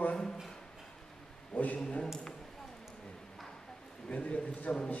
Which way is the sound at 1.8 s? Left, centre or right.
Centre.